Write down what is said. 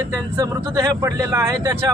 त्यांचं मृतदेह पडलेला आहे. त्याच्या.